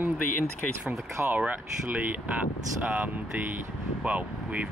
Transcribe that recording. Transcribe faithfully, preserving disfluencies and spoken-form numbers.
The indicator from the car, we're actually at um, the, well, we've